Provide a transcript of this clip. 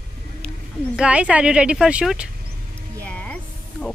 Guys, are you ready for shoot? Yes.